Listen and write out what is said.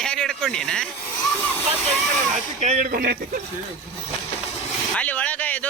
ಹೇಗೆ ಹಿಡ್ಕೊಂಡಿನ? ಅಲ್ಲಿ ಒಳಗ ಇದು.